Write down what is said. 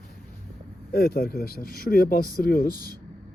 Evet arkadaşlar, şuraya bastırıyoruz.